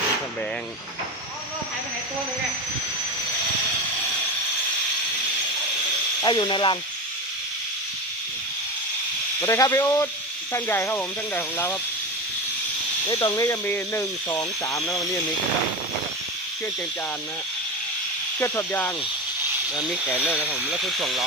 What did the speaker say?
ช่างแบงค์ หายไปไหนตัวหนึ่งไง อยู่ในรัง สวัสดีครับพี่โอ๊ตช่างใหญ่ครับผมช่างใหญ่ของเราครับ นี่ตรงนี้จะมีหนึ่งสองสามนะวันนี้มีเครื่องเจียงจานนะฮะ เครื่องถอดยาง มีแขนด้วยนะครับผมแล้วคือส่งล้อ